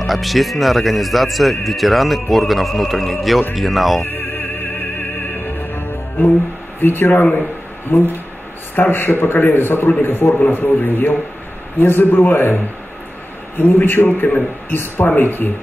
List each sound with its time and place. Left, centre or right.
0.0 s speech: centre
4.0 s opera: left
5.3 s music: left
6.8 s a man's voice: left
13.6 s a man's voice: left